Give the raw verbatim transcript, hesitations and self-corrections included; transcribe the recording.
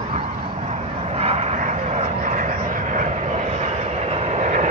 (no speech)